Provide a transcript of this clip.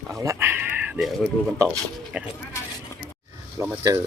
เอาละ เดี๋ยวดูกันต่อนะครับ เรามาเจอ